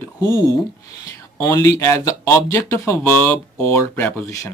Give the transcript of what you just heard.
Who only as the object of a verb or preposition.